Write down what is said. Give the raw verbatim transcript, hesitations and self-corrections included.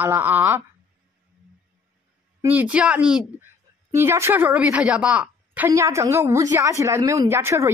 了啊！你家你你家厕所都比他家大，他家整个屋加起来都没有你家厕所。